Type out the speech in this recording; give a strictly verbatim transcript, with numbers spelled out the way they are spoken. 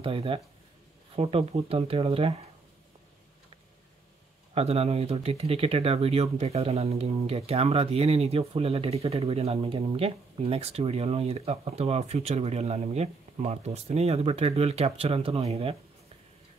ಇದೆ. Photo booth ಅಂತ ಹೇಳಿದ್ರೆ ಅದು ನಾನು ಇದು ಡೆಡಿಕೇಟೆಡ್ ವೀಡಿಯೋ ಬೇಕಾದರೆ ನಾನು ನಿಮಗೆ ಕ್ಯಾಮ್ರಾದ ಏನೇನಿದೆಯೋ ಫುಲ್ ಎಲ್ಲ ಡೆಡಿಕೇಟೆಡ್ ವೀಡಿಯೋ ನಾನು ನಿಮಗೆ ನಿಮಗೆ ನೆಕ್ಸ್ಟ್ ವೀಡಿಯೋನು ಇದೆ ಅಥವಾ ಫ್ಯೂಚರ್ ವೀಡಿಯೋಲಿ ನಾನು ನಿಮಗೆ ಮಾಡಿ ತೋರಿಸ್ತೀನಿ. ಅದು ಬಿಟ್ಟರೆ ಡ್ಯುಯಲ್ ಕ್ಯಾಪ್ಚರ್ ಅಂತಲೂ ಇದೆ.